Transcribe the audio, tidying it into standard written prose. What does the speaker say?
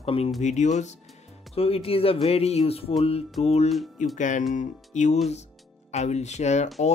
Upcoming videos. So it is a very useful tool you can use. I will share all.